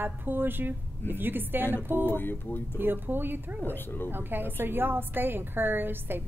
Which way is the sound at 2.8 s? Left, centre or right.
Right.